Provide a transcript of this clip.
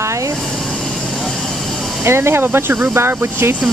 And then they have a bunch of rhubarb, which Jason